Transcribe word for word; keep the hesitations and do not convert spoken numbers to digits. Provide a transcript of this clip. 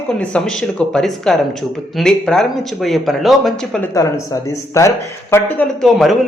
కొన్ని సమస్యలకు పరిష్కారం చూపుతుంది. ప్రారంభించబోయే పనిలో మంచి ఫలితాలను సాధిస్తారు. పట్టుదలతో మరువు.